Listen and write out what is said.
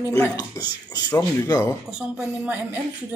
Strong juga oh. 0.5 ml sudah.